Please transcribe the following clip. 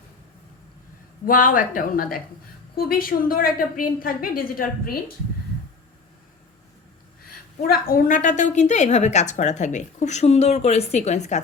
Wow, একটা ওড়না দেখো, খুবই সুন্দর একটা প্রিন্ট থাকবে, ডিজিটাল প্রিন্ট। পুরো ওড়নাটাতেও কিন্তু এভাবে কাজ করা থাকবে, খুব সুন্দর করে সিকোয়েন্স কাজ।